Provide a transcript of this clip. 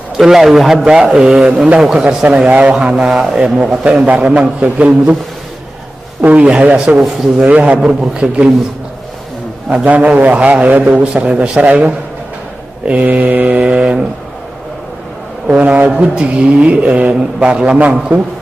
Ilaa iyo hadda indhahu ka qarsanayaa, waxaana muuqata in baarlamaanka Galmudug uu yahay asagoo fududeeyaha burburka Galmudug, maadaama uu ahaa hay-adda ugu sarreyda sharciga, uuna guddigii baarlamaanku.